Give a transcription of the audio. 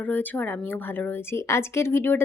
রয়েছো আর আমিও ভালো রয়েছি। আজকের ভিডিওটা।